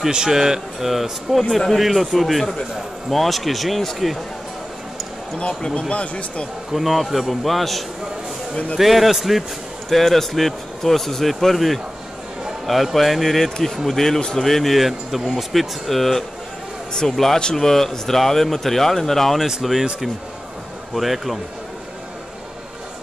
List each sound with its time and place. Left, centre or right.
0.1 s speech: centre
5.4 s speech: centre
6.7 s speech: centre
19.6 s speech: centre
20.9 s speech: centre